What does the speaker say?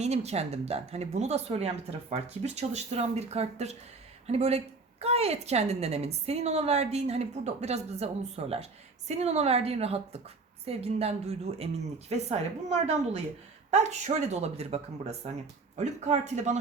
Eminim kendimden. Hani bunu da söyleyen bir tarafı var. Kibir çalıştıran bir karttır. Hani böyle gayet kendinden emin. Senin ona verdiğin, hani burada biraz bize onu söyler. Senin ona verdiğin rahatlık, sevginden duyduğu eminlik vesaire. Bunlardan dolayı belki şöyle de olabilir, bakın burası. Hani ölüm kartıyla bana